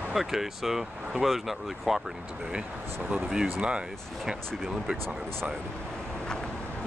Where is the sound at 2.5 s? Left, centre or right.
Centre.